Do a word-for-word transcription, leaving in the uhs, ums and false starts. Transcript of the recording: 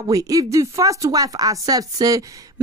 Way. If the first wife accept say.